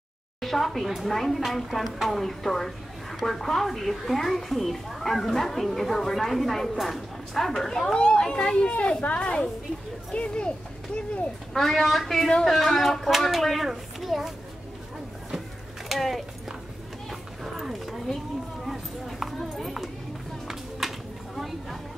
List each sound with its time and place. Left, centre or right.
0.4 s a woman's voice: centre; by 10.5 s left
11.5 s a woman's voice: centre
15.9 s speech: centre
17.1 s a sound: centre